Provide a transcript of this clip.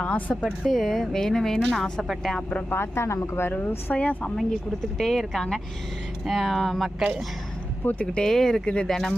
ஆசைப்பட்டு வேணும் வேணும்னு ஆசைப்பட்டேன். அப்புறம் பார்த்தா நமக்கு வரிசையாக சம்மங்கி கொடுத்துக்கிட்டே இருக்காங்க மக்கள். பூத்துக்கிட்டே இருக்குது தினமும்.